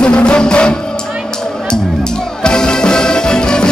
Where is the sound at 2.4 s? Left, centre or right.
Centre.